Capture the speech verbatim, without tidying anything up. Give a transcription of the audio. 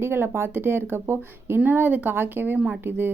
செடிகளை பார்த்துட்டே இருக்கப்போ என்னடா இது காய்க்கவே மாட்டேது.